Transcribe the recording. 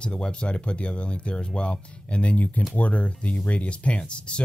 To the website, I put the other link there as well, and then you can order the Radius pants.